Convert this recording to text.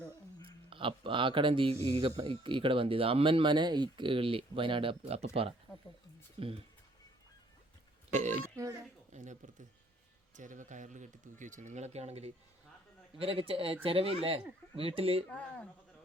ಆ ಕಡೆಯಿಂದ ಈಗ ಈ ಕಡೆ ಬಂದಿದ್ದು. ಅಮ್ಮನ ಮನೆ ಇಲ್ಲಿ ವಯನಾಡು ಅಪ್ಪಪಾರ. അതിനപ്പുറത്ത് ചിരവ കയറിൽ കെട്ടി തൂക്കി വെച്ചു. നിങ്ങളൊക്കെ ആണെങ്കിൽ ഇവരൊക്കെ ചിരവയില്ലേ വീട്ടിൽ?